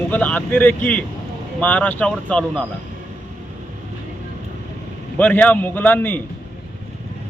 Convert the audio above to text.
मुघल अतिरेकी महाराष्ट्रावर चालून आला. बर, ह्या मुघलांनी.